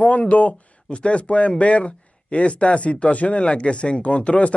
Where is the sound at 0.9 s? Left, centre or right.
Left.